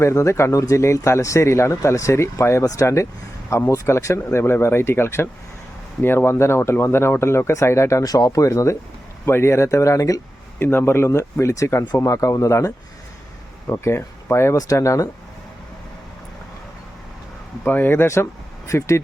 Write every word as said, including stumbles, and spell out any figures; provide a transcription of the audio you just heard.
വരുന്നത് കണ്ണൂർ ജില്ലയിൽ തലശ്ശേരിയിലാണ്. തലശ്ശേരി പഴയ bus stand, Ammus collection, അതേപോലെ variety collection, near Vandana hotel. Vandana ഹോട്ടലിലൊക്കെ സൈഡായിട്ടാണ് shop വരുന്നത്. വഴി അറിയാത്തവരാണെങ്കിൽ ഈ നമ്പറിലൊന്ന് വിളിച്ച് കൺഫേം ആക്കാവുന്നതാണ്. ഓക്കെ, പഴയ ബസ് സ്റ്റാൻഡാണ്. ഇപ്പോൾ ഏകദേശം ഫിഫ്റ്റി.